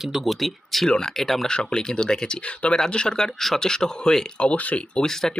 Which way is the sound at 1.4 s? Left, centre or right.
Centre.